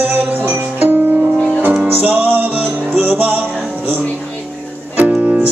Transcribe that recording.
Zal het bewaren.